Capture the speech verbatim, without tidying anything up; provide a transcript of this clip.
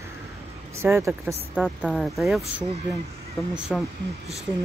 Вся эта красота тает. А я в шубе, потому что мы пришли.